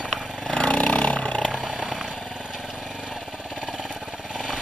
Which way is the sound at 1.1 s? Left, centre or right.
Left.